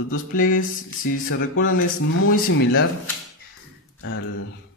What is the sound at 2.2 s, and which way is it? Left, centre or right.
Speech, left.